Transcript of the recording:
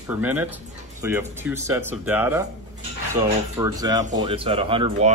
Per minute. So you have two sets of data. So for example, it's at 100